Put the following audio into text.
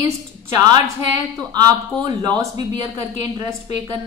Charge है तो आपको लॉस भी बियर करके इंटरेस्ट पे करना।